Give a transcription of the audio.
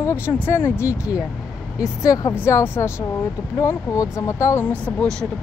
В общем, цены дикие. Из цеха взял Саша эту пленку, вот замотал, и мы с собой еще эту.